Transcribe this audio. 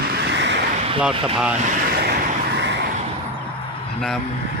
ลอดสะพาน น้ำ